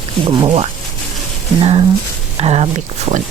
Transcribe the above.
Gumawa ng Arabic food.